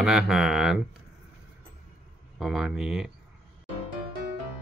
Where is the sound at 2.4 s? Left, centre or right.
Centre.